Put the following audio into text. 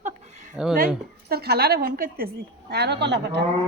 তোর খালারে ফোন করতেছি, আরো কলা পাঠা।